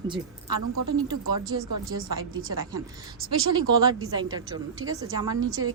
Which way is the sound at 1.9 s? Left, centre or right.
Right.